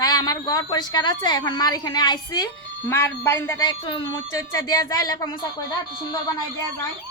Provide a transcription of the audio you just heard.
তাই আমার ঘর পরিষ্কার আছে। এখন মার এখানে আইছি, মার বারিন্দাটা একটু মুচ্ছে উচ্চা দেওয়া যায়, লেপা মোছা করে একটু সুন্দর বানাই দেওয়া যায়।